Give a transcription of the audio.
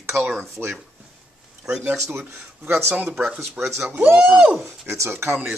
Color and flavor. Right next to it, we've got some of the breakfast breads that we offer. It's a combination.